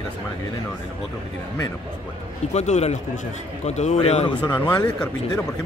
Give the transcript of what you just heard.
La semana que viene en los otros que tienen menos, por supuesto. ¿Y cuánto duran los cursos? ¿Cuánto duran? Hay algunos que son anuales, carpintero, por ejemplo.